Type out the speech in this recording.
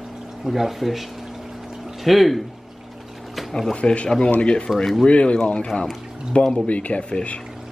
We got a fish. Two of the fish I've been wanting to get for a really long time. Bumblebee catfish.